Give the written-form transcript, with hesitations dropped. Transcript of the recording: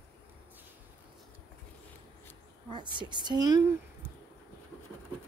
All right, 16.